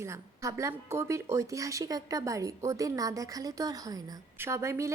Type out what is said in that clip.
ভাবলাম কবির ঐতিহাসিক একটা বাড়ি ওদের না দেখালে তো আর হয় না। সবাই মিলে।